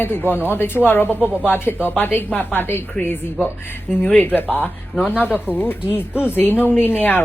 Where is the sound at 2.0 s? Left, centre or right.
Left.